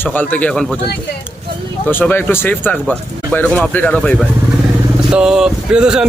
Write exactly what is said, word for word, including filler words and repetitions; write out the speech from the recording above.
সকাল থেকে এখন পর্যন্ত। তো সবাই একটু সেফ থাকবা বা এরকম আপডেট আরও পাইবা। তো প্রিয় দর্শক।